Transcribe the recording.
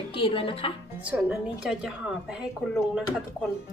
กี้ด้วยนะคะ ส่วนอันนี้จอยจะห่อไปให้คุณลุงนะคะทุกคน